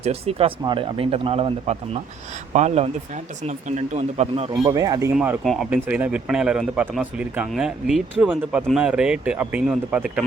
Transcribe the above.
Jersey cross மாடு அப்படின்றதுனால வந்து பார்த்தோம்னா பாலில் வந்து ஃபேட் ஆஃப் கண்டென்ட்டும் வந்து பார்த்தோம்னா ரொம்பவே அதிகமாக இருக்கும் அப்படின்னு சொல்லி தான் விற்பனையாளர் வந்து பார்த்தோம்னா சொல்லியிருக்காங்க. லிட்ரு வந்து பார்த்தோம்னா ரேட்டு அப்படின்னு வந்து பார்த்துக்கிட்டோம்னா.